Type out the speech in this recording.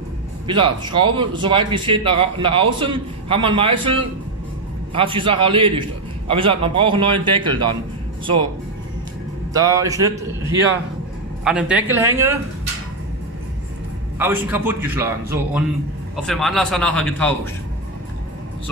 Wie gesagt, Schraube, soweit wie es geht, nach außen, Hammer und Meißel, hat sich die Sache erledigt. Aber wie gesagt, man braucht einen neuen Deckel dann. So, da ich nicht hier an dem Deckel hänge, habe ich ihn kaputtgeschlagen. So, und auf dem Anlasser nachher getauscht.